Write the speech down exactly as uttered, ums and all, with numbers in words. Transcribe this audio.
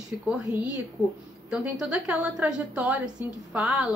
Ficou rico. Então tem toda aquela trajetória assim que fala.